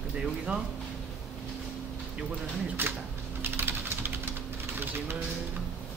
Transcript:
근데 여기서 요거는 하는 게 좋겠다. 게시물.